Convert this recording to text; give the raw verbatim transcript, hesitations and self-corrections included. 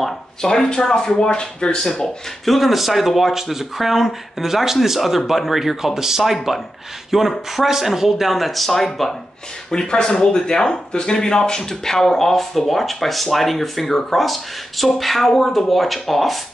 So how do you turn off your watch? Very simple. If you look on the side of the watch, there's a crown, and there's actually this other button right here called the side button. You wanna press and hold down that side button. When you press and hold it down, there's gonna be an option to power off the watch by sliding your finger across. So power the watch off.